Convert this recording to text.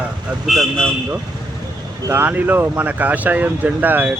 అద్భుతంగా ఉందో. దానిలో మన కాషాయం జెండా.